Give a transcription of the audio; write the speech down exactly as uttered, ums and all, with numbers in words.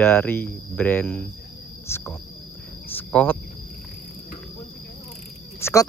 Dari brand Scott. Scott Scott.